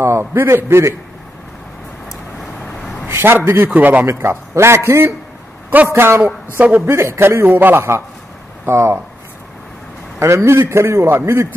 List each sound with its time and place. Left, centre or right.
0.0 s a man's voice: right
3.1 s a man's voice: right
3.7 s a man's voice: right
4.0 s a man's voice: right
10.1 s a man's voice: right